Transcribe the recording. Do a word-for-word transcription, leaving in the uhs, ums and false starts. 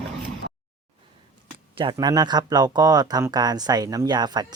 จากนั้นนะครับเราก็ทำการใส่น้ำยาฝัด